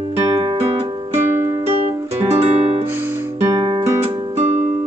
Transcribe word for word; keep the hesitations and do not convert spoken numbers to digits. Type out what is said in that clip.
(no speech)